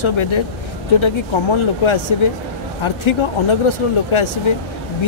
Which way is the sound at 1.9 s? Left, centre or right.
Left.